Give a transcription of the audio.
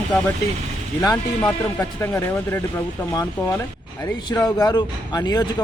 కాబట్టి ఇలాంటివి మాత్రం ఖచ్చితంగా రేవంత్ రెడ్డి ప్రభుత్వం మానుకోవాలి. హరీష్ రావు గారు ఆ నియోజక